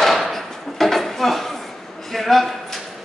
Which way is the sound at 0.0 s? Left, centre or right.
Centre.